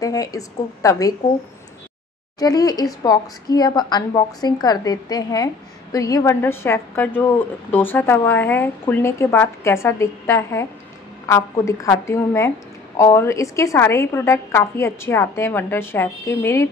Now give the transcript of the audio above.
हैं इसको, तवे को। चलिए इस बॉक्स की अब अनबॉक्सिंग कर देते हैं। तो ये वंडरशेफ का जो डोसा तवा है, खुलने के बाद कैसा दिखता है आपको दिखाती हूँ मैं। और इसके सारे ही प्रोडक्ट काफ़ी अच्छे आते हैं वंडर शेफ के। मेरे।